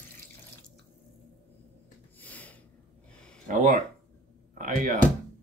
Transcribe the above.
Now look, I